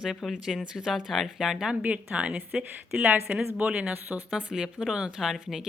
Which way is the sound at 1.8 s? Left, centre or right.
Right.